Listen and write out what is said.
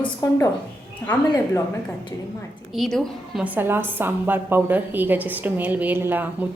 ಮುಗಿಸ್ಕೊಂಡು ಆಮೇಲೆ ವ್ಲಾಗ್ನ ಕಂಟಿನ್ಯೂ ಮಾಡ್ತೀನಿ. ಇದು ಮಸಾಲ ಸಾಂಬಾರ್ ಪೌಡರ್. ಈಗ ಜಸ್ಟ್ ಮೇಲೆ ವೇಲೆಲ್ಲ.